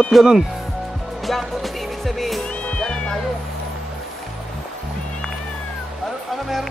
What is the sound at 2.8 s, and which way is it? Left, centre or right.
Cat, centre.